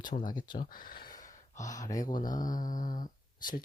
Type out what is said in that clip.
엄청나겠죠. 아, 레고나.